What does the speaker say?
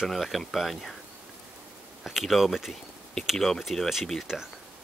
Nella campagna, a chilometri e chilometri dalla civiltà.